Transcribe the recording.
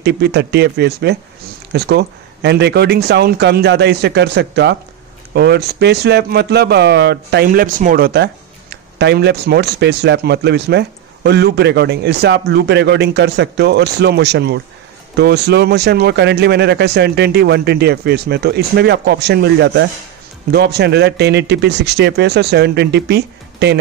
1080p 30 FPS पे इसको। And recording sound कम ज़्यादा इससे कर सकते हो आप। और स्पेस लैब मतलब time lapse mode होता है, time lapse mode, space lab मतलब इसमें। और लूप रिकॉर्डिंग, इससे आप लूप रिकॉर्डिंग कर सकते हो। और slow motion mode, तो slow motion mode currently मैंने रखा है 720 120 FPS में। तो इसमें भी आपको ऑप्शन मिल जाता है, दो ऑप्शन रहता है, 1080p 60 FPS और 720p 10।